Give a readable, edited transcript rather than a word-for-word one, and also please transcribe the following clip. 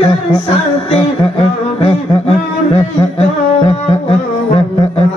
সাথে নবী।